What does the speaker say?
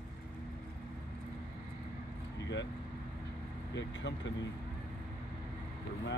You got company.